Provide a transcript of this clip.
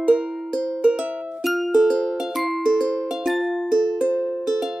(no speech)